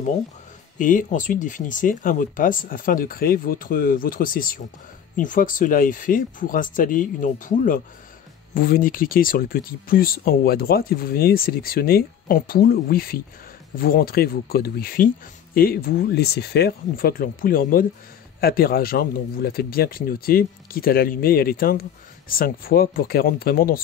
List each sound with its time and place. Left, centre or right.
0.7 s speech: left